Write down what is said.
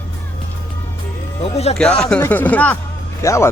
बघू शकता, अजून एक चिमणा. क्या बात.